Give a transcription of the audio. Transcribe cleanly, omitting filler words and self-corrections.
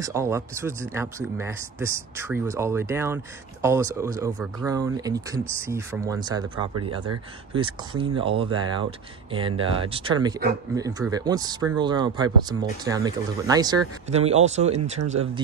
This all up, this was an absolute mess. This tree was all the way down, all this was overgrown, and you couldn't see from one side of the property to the other. So we just cleaned all of that out and just try to make it improve it. Once the spring rolls around, we'll probably put some mulch down, make it a little bit nicer. But then we also, in terms of